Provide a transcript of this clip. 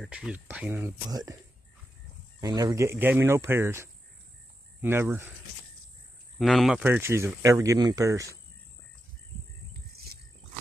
Pear tree's a pain in the butt. They never gave me no pears. Never. None of my pear trees have ever given me pears.